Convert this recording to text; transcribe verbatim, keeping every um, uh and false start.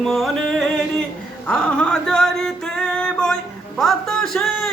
মনেরই আহাজারিতে বয় বাতাসে।